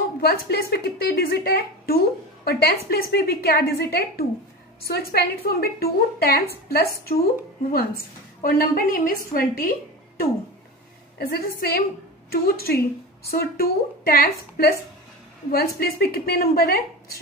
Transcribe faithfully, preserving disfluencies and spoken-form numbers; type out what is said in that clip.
Ones place पे कितने digit है? To. और tens place पे भी क्या digit है? Two. So expanded form में two tens plus two ones और number name is twenty two. Is it the same? Two three. So two tens plus ones place पे कितने नंबर है?